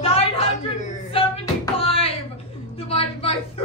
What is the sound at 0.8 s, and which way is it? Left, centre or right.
Knock, centre.